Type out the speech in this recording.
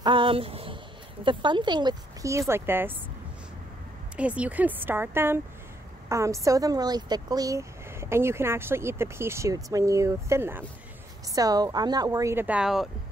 The fun thing with peas like this is you can start them, sow them really thickly, and you can actually eat the pea shoots when you thin them. So I'm not worried about